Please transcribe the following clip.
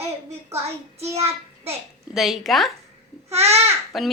विकायची असते. दही का? हा. पण मी.